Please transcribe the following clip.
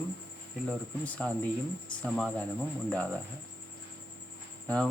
எல்லோருக்கும் சாந்தியும் சமாதானமும் உண்டாவதாக. நான்.